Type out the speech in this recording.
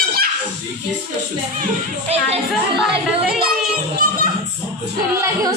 स्कूलला घेऊन.